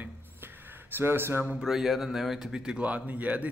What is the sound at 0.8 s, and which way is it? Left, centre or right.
Speech, right.